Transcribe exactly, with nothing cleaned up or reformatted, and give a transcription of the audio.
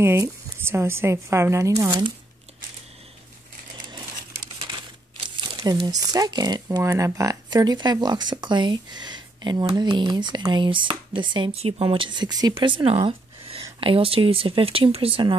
So I saved five ninety-nine. Then the second one, I bought thirty-five blocks of clay and one of these, and I used the same coupon, which is sixty percent off. I also used a fifteen percent off.